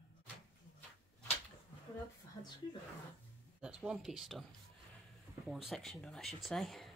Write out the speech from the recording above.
What else I had the screwdriver? That's one piece done. One section done, I should say.